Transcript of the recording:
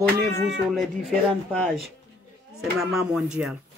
Abonnez-vous sur les différentes pages. C'est Maman Mondiale.